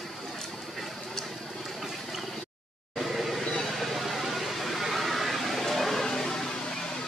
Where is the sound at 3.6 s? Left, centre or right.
Centre.